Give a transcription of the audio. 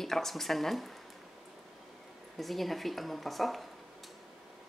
رأس مسنن، نزينها في المنتصف.